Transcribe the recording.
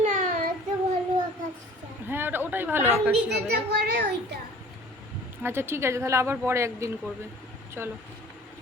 না, একটা ভালো আকাশটা। হ্যাঁ, ওটাই ভালো আকাশ হবে। করে ওইটা। আচ্ছা ঠিক আছে, তাহলে আবার পরে একদিন করবে। চলো।